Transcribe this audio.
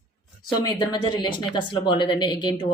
So మీ ఇద్దరి మధ్య relation అయితే అసలు బాగోలేదండి. అగైన్ 2.